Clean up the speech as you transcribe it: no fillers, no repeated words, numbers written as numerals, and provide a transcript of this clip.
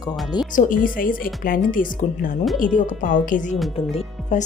So ఈ size egg ప్లాంట్ని తీసుకుంటున్నాను. ఇది ఒక పావు కేజీ ఉంటుంది. ఫస్ట్